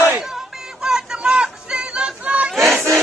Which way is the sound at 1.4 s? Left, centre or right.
Centre.